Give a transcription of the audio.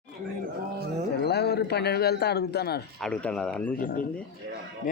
పిల్ల 12,000తో అడుగుతున్నారు. అడుగుతున్నారా? నువ్వు చెప్పింది?